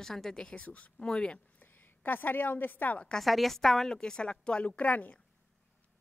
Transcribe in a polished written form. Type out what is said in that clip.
Antes de Jesús. Muy bien. Casaria, ¿dónde estaba? Casaria estaba en lo que es la actual Ucrania.